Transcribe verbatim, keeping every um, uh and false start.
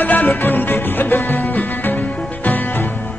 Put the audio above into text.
كنت تحلم.